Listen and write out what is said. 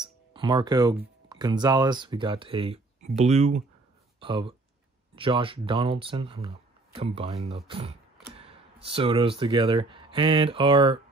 Marco Gonzalez. We got a blue of Josh Donaldson. I'm going to combine the Sotos together. And our